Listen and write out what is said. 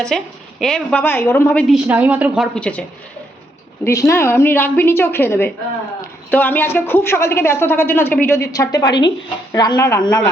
আছে। এ বাবা, ওরমভাবে দিস না, আমি মাত্র ঘর পুছেছে, দিস না, এমনি রাখবি নিচেও খেয়ে নেবে। তো আমি আজকে খুব সকাল থেকে ব্যস্ত থাকার জন্য আজকে ভিডিও ছাড়তে পারিনি। রান্না রান্না।